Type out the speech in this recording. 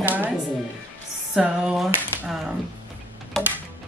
Guys. So,